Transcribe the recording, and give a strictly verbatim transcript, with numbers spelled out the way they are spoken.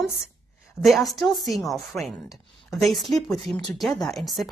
They are still seeing our friend. They sleep with him together and separate.